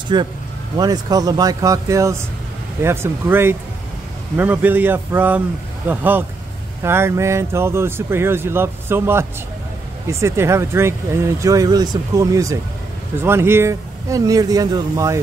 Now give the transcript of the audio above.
Strip. One is called Lamai Cocktails. They have some great memorabilia from the Hulk to Iron Man to all those superheroes you love so much. You sit there, have a drink, and enjoy really some cool music. There's one here and near the end of Lamai.